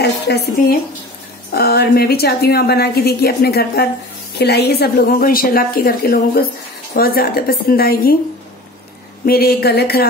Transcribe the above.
Recipe है और मैं भी चाहती हूँ आप बना के देखिए, अपने घर पर खिलाइए सब लोगों को, इंशाल्लाह आपके घर के लोगों को बहुत ज़्यादा पसंद आएगी। मेरे एक गला खराब।